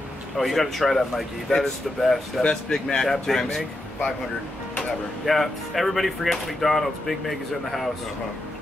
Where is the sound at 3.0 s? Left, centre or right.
Centre.